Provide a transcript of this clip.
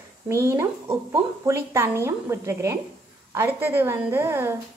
மீனும் உப்பும் புளி தண்ணியும் விட்டுருக்கிறேன். அடுத்தது வந்து.